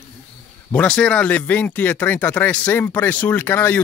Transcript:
Buonasera alle 20:33, sempre sul canale YouTube.